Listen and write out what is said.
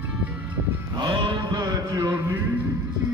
Now that you're near.